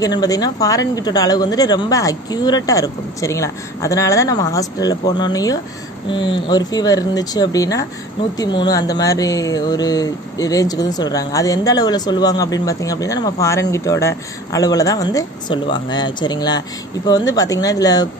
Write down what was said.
என்னென்னு பார்த்தீங்கன்னா ஃபாரன்ஹீட்டோட அளவு வந்துட்டு ரொம்ப அக்யூரேட்டாக இருக்கும், சரிங்களா? அதனால தான் நம்ம ஹாஸ்பிட்டலில் போனோன்னையும் ஒரு ஃபீவர் இருந்துச்சு அப்படின்னா 103 அந்த மாதிரி ஒரு ரேஞ்சுக்கு தான் சொல்கிறாங்க. அது எந்த அளவில் சொல்லுவாங்க அப்படின்னு பார்த்தீங்க அப்படின்னா நம்ம ஃபாரன்ஹீட்டோட அளவில் தான் வந்து சொல்லுவாங்க, சரிங்களா? இப்போ வந்து பார்த்திங்கன்னா இதில்